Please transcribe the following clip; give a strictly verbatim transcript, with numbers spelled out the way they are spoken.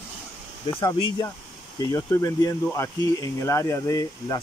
De esa villa que yo estoy vendiendo aquí en el área de Las